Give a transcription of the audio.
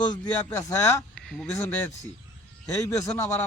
দিয়া পেঁচায়া বেসন দিয়েছি, সেই বেসন আবার।